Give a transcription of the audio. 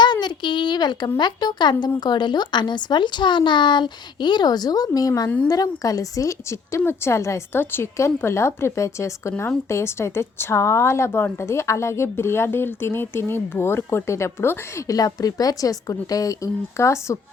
అందరికీ welcome back to కాంతం కోడలు అనస్వల్ channel. ఈరోజు మేమందరం కలిసి చిట్టి ముత్యాల రైస్తో చికెన్ పులావ్ ప్రిపేర్ చేసుకున్నాం. టేస్ట్ అయితే చాలా బాగుంటుంది. అలాగే బిర్యానీలు తిని తిని బోర్ కొట్టేటప్పుడు ఇలా ప్రిపేర్ చేసుకుంటే ఇంకా.